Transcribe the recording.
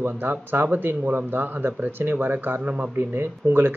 வந்தா சாபத்தின் மூலம் தான் அந்த பிரச்சனை வர காரணம் அப்படின்னு உங்களுக்கு.